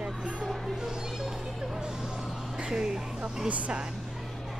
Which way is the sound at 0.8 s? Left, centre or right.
Centre.